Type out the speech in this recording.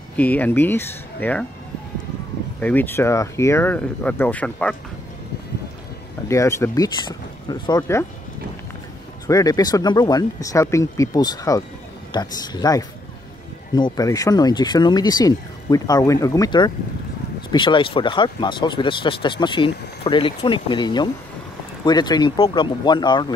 Key and Beanies there, by which here at the Ocean Park, there's the beach resort, yeah. So here, the episode number 1 is helping people's health. That's life. No operation, no injection, no medicine. With Arwen ergometer, specialized for the heart muscles, with a stress test machine for the electronic millennium, with a training program of 1 hour.